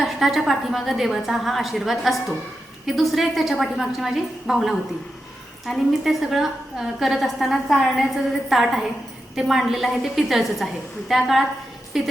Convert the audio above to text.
कष्टाच्या पाठीमागं देवाचा हा आशीर्वाद असतो, ही दुसरी एक त्याच्या पाठीमागची माझी भावना होती. आणि मी ते सगळं करत असताना चाळण्याचं जे ताट आहे ते मांडलेलं आहे, ते पितळचंच आहे. त्या काळात.